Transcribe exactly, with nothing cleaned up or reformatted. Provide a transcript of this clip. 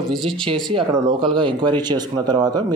Visit చేసి అక్కడ లోకల్గా ఎంక్వైరీ చేసుకున్న తర్వాత.